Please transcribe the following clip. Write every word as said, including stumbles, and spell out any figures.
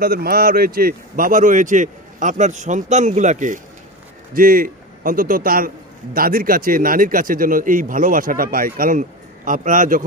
আপনাদের মা রয়েছে, বাবা রয়েছে, আপনার সন্তানগুলাকে যে অন্তত তার দাদির কাছে, নানির কাছে যেন এই ভালোবাসাটা পায়। কারণ আপনারা যখন